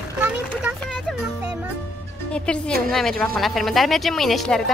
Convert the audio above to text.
Mami, putem să mergem la fermă? E târziu, nu mai mergem acum la fermă, dar mergem mâine și le arătăm.